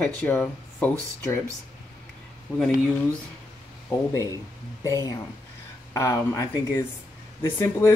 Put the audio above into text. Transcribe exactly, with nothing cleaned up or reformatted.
Cut your faux strips. We're gonna use Old Bay. Bam. Um, I think it's the simplest.